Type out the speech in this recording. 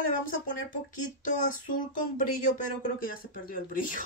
Le vamos a poner poquito azul con brillo, pero creo que ya se perdió el brillo.